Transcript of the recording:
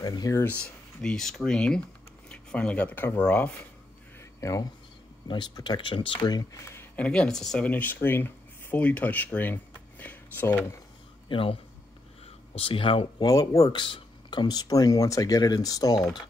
And here's the screen. Finally got the cover off. You know, nice protection screen. And again, it's a 7-inch screen, fully touchscreen. So, you know, we'll see how well it works come spring once I get it installed.